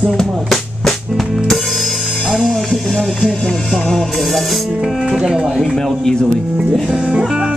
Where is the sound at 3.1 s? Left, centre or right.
Left.